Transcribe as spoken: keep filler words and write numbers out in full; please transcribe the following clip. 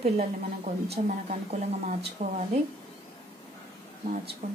పిల్లల్ని మనం కొంచెం మనకు అనుకూలంగా మార్చుకోవాలి. మార్చుకుంటే.